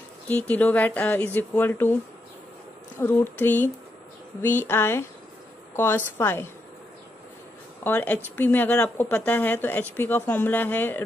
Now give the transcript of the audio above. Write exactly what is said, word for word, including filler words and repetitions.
कि kilowatt is equal to root three V I cos phi. और H P में अगर आपको पता है तो एच पी का फॉर्मूला है।